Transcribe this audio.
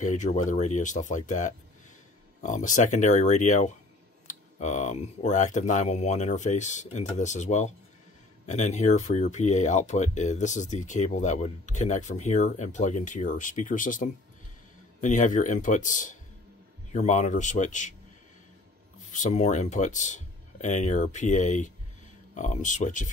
Pager, weather radio, stuff like that. A secondary radio or active 911 interface into this as well. And then here for your PA output, this is the cable that would connect from here and plug into your speaker system. Then you have your inputs, your monitor switch, some more inputs, and your PA switch if